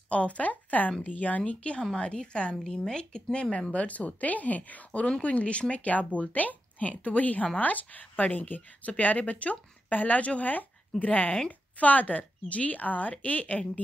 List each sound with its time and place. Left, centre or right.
0.1 s speech: left
1.4 s speech: left
2.6 s speech: centre
3.5 s speech: left